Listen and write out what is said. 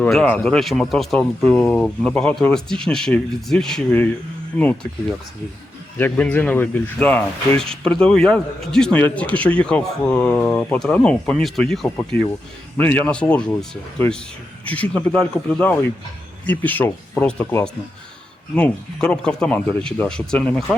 Да, до речі, мотор став набагато еластичніший, відзивчивий. Ну, так як сказати. Як бензиновий більше. Да, то есть придавив. Я дійсно, я тільки що їхав ну, по місту їхав по Києву. Блін, я насолоджувався. Тобто, чуть-чуть на педальку придав і пішов. Просто класно. Ну, коробка автомат, до речі, да, що це не механіка.